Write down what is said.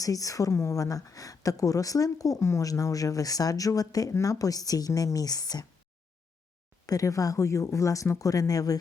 Сформована. Таку рослинку можна вже висаджувати на постійне місце. Перевагою власнокореневих